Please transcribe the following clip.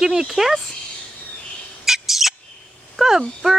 Give me a kiss? Good bird.